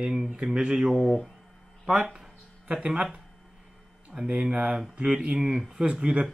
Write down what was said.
Then you can measure your pipe, cut them up, and then glue it in. First glue the